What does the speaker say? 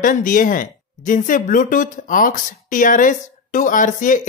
दिए हैं, जिनसे Bluetooth, aux, TRS, 2 RCA।